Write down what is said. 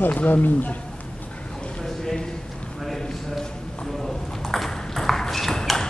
Mingi. Maria Luisa.